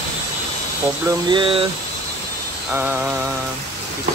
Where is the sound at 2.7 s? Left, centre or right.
Centre.